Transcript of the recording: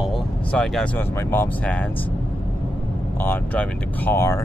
Sorry guys, it was my mom's hands on driving the car.